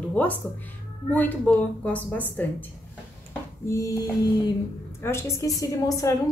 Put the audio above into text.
Do rosto. Muito boa, gosto bastante. E eu acho que esqueci de mostrar um.